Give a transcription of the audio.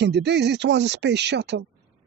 In the days it was a space shuttle.